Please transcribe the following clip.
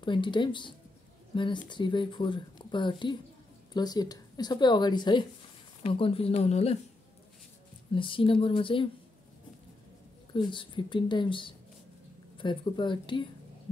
20 times minus 3 by 4को power T plus 8। यो सबै अगाडि छ है, कन्फ्युज नहुनु होला। अनि सी नम्बरमा चाहिँ इक्वल्स 15 टाइम्स 5को पावर टी।